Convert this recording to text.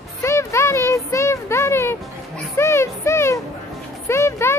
Save Daddy! Save Daddy! Save, save! Save Daddy!